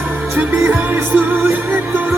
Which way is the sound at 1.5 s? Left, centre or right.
Right.